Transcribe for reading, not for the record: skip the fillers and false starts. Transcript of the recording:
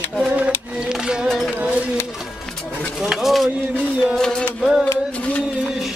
Daim yemenmiş.